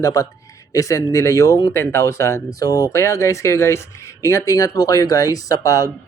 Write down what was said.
Dapat i-send nila yung 10,000. So, kaya guys, kayo guys, ingat-ingat po kayo guys sa pag